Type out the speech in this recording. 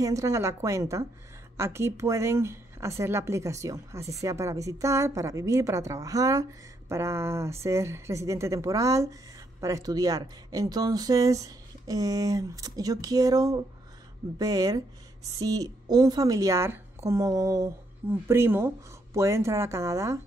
Entran a la cuenta, aquí pueden hacer la aplicación, así sea para visitar, para vivir, para trabajar, para ser residente temporal, para estudiar. Entonces, yo quiero ver si un familiar como un primo puede entrar a Canadá.